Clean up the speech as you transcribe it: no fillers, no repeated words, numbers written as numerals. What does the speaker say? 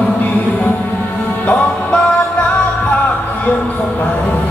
ดี ต้องมานะภาคเพียรเข้าไป